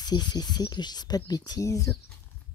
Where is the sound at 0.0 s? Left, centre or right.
Left.